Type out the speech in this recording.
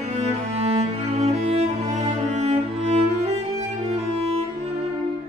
(no speech)